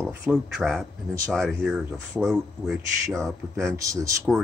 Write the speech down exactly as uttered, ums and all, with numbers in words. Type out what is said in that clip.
A float trap, and inside of here is a float which uh, prevents the squirting.